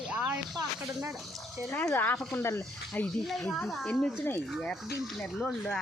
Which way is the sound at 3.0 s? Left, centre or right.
Left.